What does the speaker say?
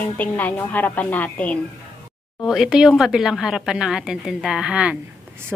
Tingnan yung harapan natin. So, ito yung kabilang harapan ng ating tindahan. So,